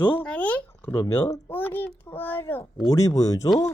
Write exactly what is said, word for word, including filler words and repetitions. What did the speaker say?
아니. 그러면? 오리 보여줘. 오리 보여줘?